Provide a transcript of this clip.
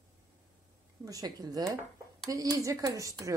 Bu şekilde ve iyice karıştırıyorum.